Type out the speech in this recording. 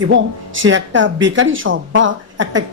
এবং সে একটা bakery shop বা একটা